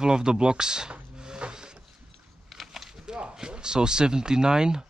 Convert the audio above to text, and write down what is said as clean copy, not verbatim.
Of the blocks. So 79.